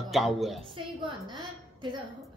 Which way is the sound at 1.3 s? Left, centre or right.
Centre.